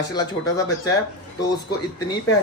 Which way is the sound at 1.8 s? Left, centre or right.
Centre.